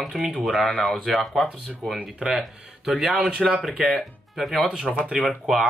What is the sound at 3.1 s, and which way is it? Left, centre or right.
Speech, centre.